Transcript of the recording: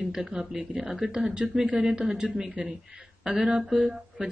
तक आप लेके जाएँ। अगर तहज्जुद में करें तहज्जुद में करें, अगर आप।